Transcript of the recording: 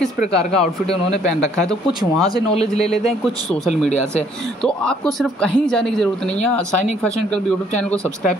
किस प्रकार का आउटफिट उन्होंने पहन रखा है। तो कुछ वहाँ से नॉलेज ले लेते हैं, कुछ सोशल मीडिया से। तो आपको सिर्फ कहीं जाने की ज़रूरत नहीं है। Shining fashion club YouTube channel को सब्सक्राइब।